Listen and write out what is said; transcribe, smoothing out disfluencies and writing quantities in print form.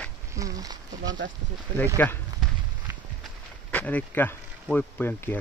Tullaan tästä sitten. Elikkä huippujen kierto.